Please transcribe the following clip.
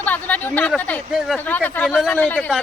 बाजूला नेऊन टाकत तुम्ही रस्ते आहेत. सगळा ते रस्ते काय कचरा केलेलं नाही ते. पसरलेला.